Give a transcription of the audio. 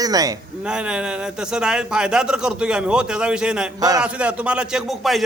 नाही. नाही नाही नाही नाही, तसं नाही, फायदा तर करतो की आम्ही हो, त्याचा विषय नाही. बरं, असू द्या, तुम्हाला चेकबुक पाहिजे.